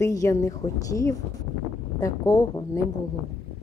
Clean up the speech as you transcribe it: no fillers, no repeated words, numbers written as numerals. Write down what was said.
Я не хотів, такого не було.